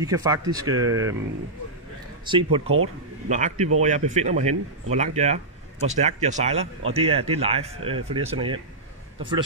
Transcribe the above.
Kan faktisk se på et kort nøjagtigt, hvor jeg befinder mig henne, og hvor langt jeg er, hvor stærkt jeg sejler, og det er live for det, jeg sender hjem. Der følger.